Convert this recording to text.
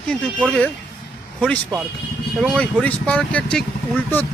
কিন্তু পড়বে হরিশ পার্ক, এবং ওই হরিশ পার্কের ঠিক উল্টো।